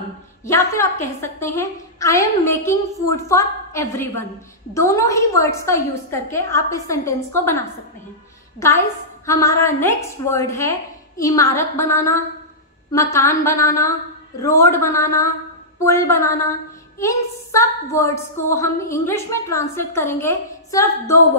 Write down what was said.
या फिर आप कह सकते हैं I am making food for everyone. दोनों ही वर्ड्स का यूज करके आप इस सेंटेंस को बना सकते हैं। गाइस, हमारा नेक्स्ट वर्ड है इमारत बनाना, मकान बनाना, रोड बनाना, पुल बनाना। इन सब वर्ड्स को हम इंग्लिश में ट्रांसलेट करेंगे सिर्फ दो।